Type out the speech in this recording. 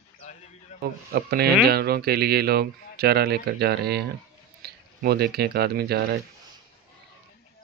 अपने जानवरों के लिए लोग चारा लेकर जा रहे हैं। वो देखें, एक आदमी जा रहा है।